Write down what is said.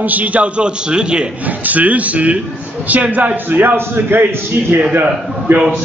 西叫做磁铁、磁石。现在只要是可以吸铁的，有。